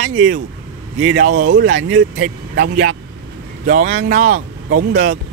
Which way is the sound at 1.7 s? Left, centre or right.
Right.